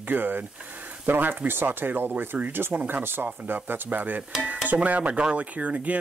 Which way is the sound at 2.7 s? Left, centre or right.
Right.